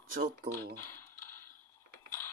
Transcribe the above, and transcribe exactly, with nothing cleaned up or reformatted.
Čo to?